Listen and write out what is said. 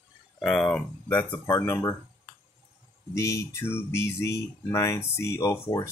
That's the part number, D2BZ9C04.